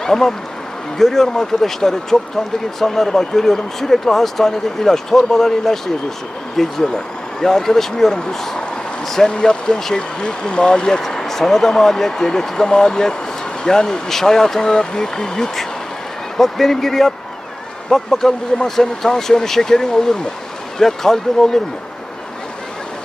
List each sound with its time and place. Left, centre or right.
0.0 s speech: centre